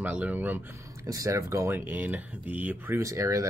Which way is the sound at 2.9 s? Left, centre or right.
Right.